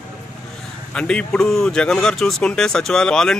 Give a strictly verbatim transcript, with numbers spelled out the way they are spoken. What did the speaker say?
అంటే ఇప్పుడు జగన్ గారు చూసుకుంటే సచివాలయం.